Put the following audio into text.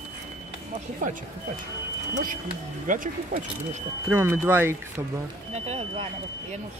Kupaće, kupaće. Možeš gaće kupaće, bilo što. Treba mi 2x bar. Ne treba dva, nego jednu.